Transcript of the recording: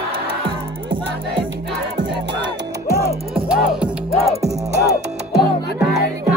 Mata esse cara no Detroit.